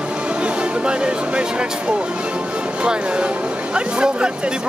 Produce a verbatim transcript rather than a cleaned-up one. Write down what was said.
De mijne is het meest rechts voor. Kleine Oh, die blonde, die.